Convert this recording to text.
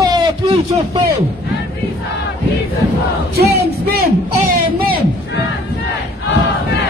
Are beautiful. MPs are beautiful. Trans men are men. Trans men are men.